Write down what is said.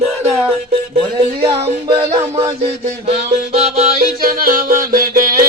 बोलली अंबला माझी अंबाबाईच्या नावान गे.